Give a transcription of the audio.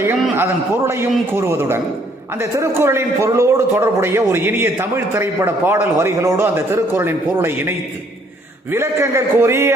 அதன் பொருளையும் கூறுவதுடன் அந்த திருக்குறளின் பொருளோடு தொடர்புடைய ஒரு இனிய தமிழ் திரைப்பட பாடல் வரிகளோடு அந்த திருக்குறளின் பொருளை இணைத்து விளக்கங்கள் கூறி.